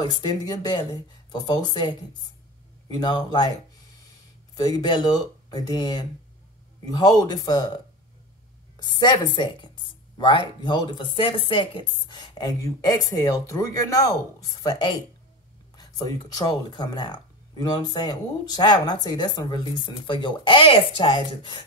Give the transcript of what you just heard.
Extending your belly for 4 seconds. You know, like fill your belly up and then you hold it for 7 seconds, right? You hold it for 7 seconds and you exhale through your nose for 8. So you control it coming out. You know what I'm saying? Ooh, child, when I tell you that's some releasing for your ass, child.